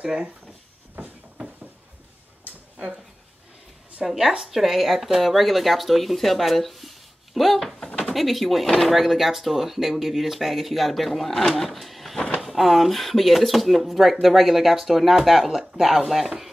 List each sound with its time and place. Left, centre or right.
0.0 s speech: right
4.0 s speech: centre